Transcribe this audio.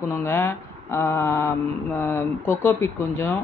கொடுக்கணுங்க. கொக்கோபீட் கொஞ்சம்.